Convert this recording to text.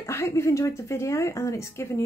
I hope you've enjoyed the video and that it's given you